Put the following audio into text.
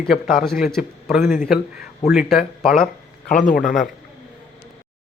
அரசியல் கட்சி பிரதிநிதிகள் உள்ளிட்ட பலர் கலந்து கொண்டனர்.